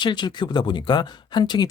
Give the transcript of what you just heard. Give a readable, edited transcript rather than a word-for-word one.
77큐브다 보니까 한 층이